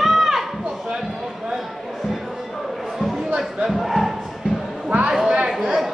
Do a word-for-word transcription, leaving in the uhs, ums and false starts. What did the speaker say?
He likes Ben. Nice back.